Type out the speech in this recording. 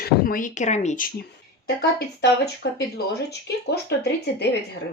Мої керамічні. Така підставочка під ложечки коштує 39 гривень.